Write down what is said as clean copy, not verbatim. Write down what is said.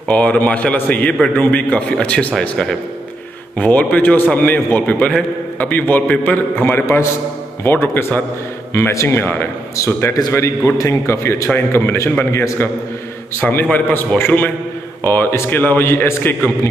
और माशाल्लाह से ये बेडरूम भी काफ़ी अच्छे साइज़ का है। वॉल पे जो सामने वॉलपेपर है, अभी वॉलपेपर हमारे पास वार्डरोब के साथ मैचिंग में आ रहा है। So that is very good thing, काफ़ी अच्छा इन कॉम्बिनेशन बन गया इसका। सामने हमारे पास वॉशरूम है और इसके अलावा ये SK company.